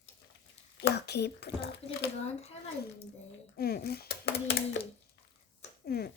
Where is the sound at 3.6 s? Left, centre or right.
Left.